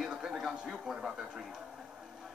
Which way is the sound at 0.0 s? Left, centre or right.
Centre.